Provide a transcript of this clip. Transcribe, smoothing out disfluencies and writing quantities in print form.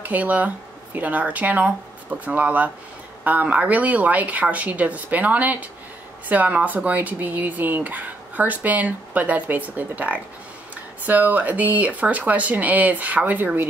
Kayla, if you don't know her channel, it's Books and Lala. I really like how she does a spin on it, so I'm also going to be using her spin, but that's basically the tag. So the first question is, how is your reading?